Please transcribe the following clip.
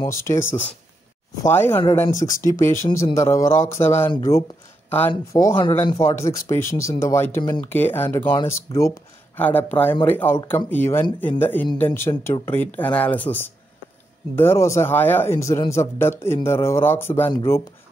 Hemostasis. 560 patients in the rivaroxaban group and 446 patients in the vitamin K antagonist group had a primary outcome event in the intention to treat analysis. There was a higher incidence of death in the rivaroxaban group.